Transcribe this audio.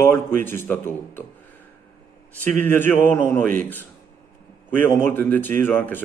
Gol qui ci sta tutto. Siviglia-Girona 1x. Qui ero molto indeciso, anche se